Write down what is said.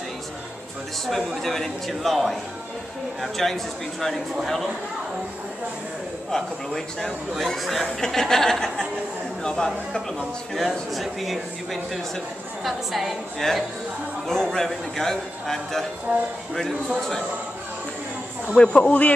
For this swim we're doing in July. Now James has been training for how long? Oh, a couple of weeks now. A couple of weeks, yeah. No, about a couple of months. Yeah, Zippy, you've been doing some... About the same. Yeah. And we're all raring to go and really looking forward to it. We'll put all the